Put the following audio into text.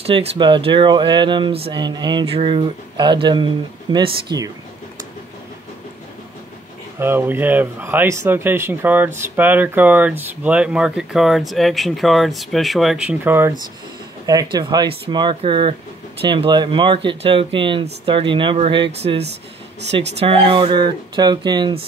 Sticks by Daryl Adams and Andrew Adamescu. We have heist location cards, spider cards, black market cards, action cards, special action cards, active heist marker, 10 black market tokens, 30 number hexes, 6 turn order tokens,